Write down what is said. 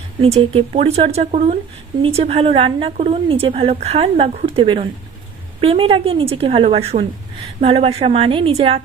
নিজেকে পরিচর্যা করুন, নিজে ভালো রান্না করুন, নিজে ভালো খান বা ঘুরতে বেরোন। প্রেমের আগে নিজেকে ভালোবাসুন। ভালোবাসা মানে নিজের।